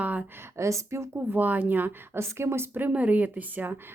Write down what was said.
Спілкування, з кимось примиритися.